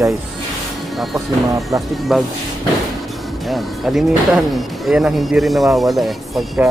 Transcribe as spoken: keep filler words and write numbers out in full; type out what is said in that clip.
Guys. Tapos yung mga plastic bags. Ayan, kalimitan. Ayan ang hindi rin nawawala eh. Pagka